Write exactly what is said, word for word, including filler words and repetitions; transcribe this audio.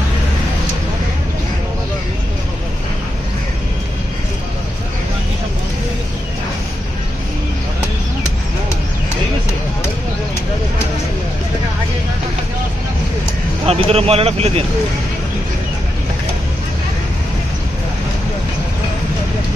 আর ভিতরে ময়লাটা ফেলে দিন।